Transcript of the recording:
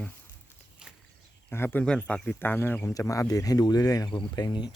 นะครับเพื่อนๆฝากติดตามด้วยนะผมจะมาอัปเดตให้ดูเรื่อยๆนะผมแปลงนี้